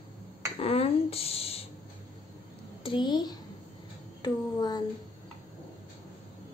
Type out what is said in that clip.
And 3, 2, 1.